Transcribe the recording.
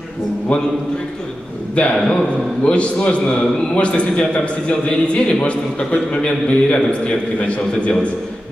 Он... Да, ну, очень сложно. Может, если бы я там сидел 2 недели, может, он в какой-то момент бы и рядом с клеткой начал это делать.